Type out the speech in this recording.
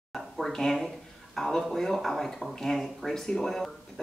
Organic olive oil. I like organic grapeseed oil.